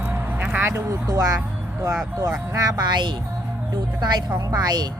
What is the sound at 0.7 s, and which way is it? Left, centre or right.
Speech, right.